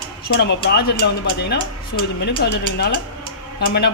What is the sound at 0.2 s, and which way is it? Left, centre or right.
A man's voice, left.